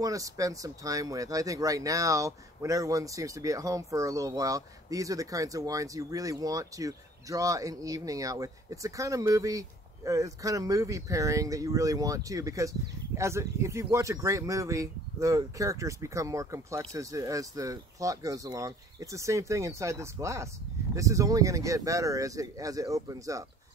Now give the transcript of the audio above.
Want to spend some time with. I think right now, when everyone seems to be at home for a little while, these are the kinds of wines you really want to draw an evening out with. It's the kind of movie pairing that you really want to, because if you watch a great movie, the characters become more complex as the plot goes along. It's the same thing inside this glass. This is only going to get better as it opens up.